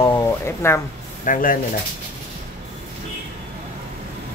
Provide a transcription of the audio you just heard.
F5 đang lên này nè.